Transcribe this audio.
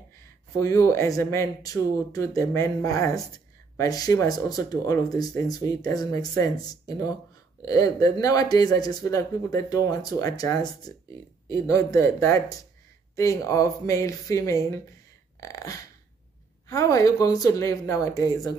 For you as a man to do the man must, but she must also do all of these things for you. It doesn't make sense. Nowadays, I just feel like people that don't want to adjust, you know, that thing of male, female, how are you going to live nowadays?